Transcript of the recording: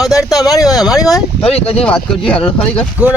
જવાબદારી તમારી હોય, અમારી હોય. તમે કદી વાત કરજો હેરો ખરી કર. કોણ?